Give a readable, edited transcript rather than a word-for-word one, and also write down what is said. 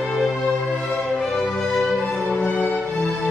(no speech)